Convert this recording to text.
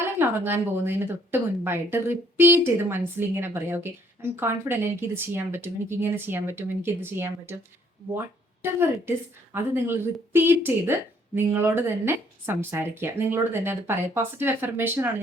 അല്ലെങ്കിൽ ഉറങ്ങാൻ പോകുന്നതിന് തൊട്ട് മുൻപായിട്ട് റിപ്പീറ്റ് ചെയ്ത് മനസ്സിൽ ഇങ്ങനെ പറയാം, okay, I am confident, എനിക്കിത് ചെയ്യാൻ പറ്റും, എനിക്കിങ്ങനെ ചെയ്യാൻ പറ്റും, എനിക്കിത് ചെയ്യാൻ പറ്റും, what ever it is, അത് നിങ്ങൾ റിപ്പീറ്റ് ചെയ്ത് നിങ്ങളോട് തന്നെ സംസാരിക്കുക, നിങ്ങളോട് തന്നെ അത് പറയുക. പോസിറ്റീവ് അഫർമേഷൻ ആണ്.